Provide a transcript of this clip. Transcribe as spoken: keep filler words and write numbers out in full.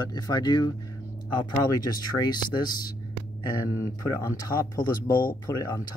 But if I do, I'll probably just trace this and put it on top, pull this bolt, put it on top.